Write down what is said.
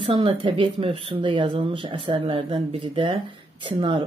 İnsanla təbiət mövzusunda yazılmış əsərlərdən biri də Çinar.